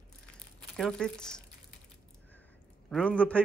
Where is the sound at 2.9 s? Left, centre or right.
Centre.